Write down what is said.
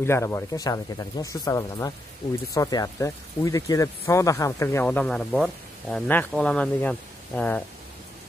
Uylari bor ekan, shaharga ketar ekan. Shu sababli uyni sotyapti. Uyda kelib savdo ham qilgan odamlar bor. Naqd olaman degan.